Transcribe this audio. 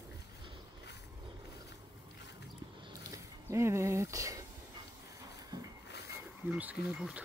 Evet. Yunus yine burada.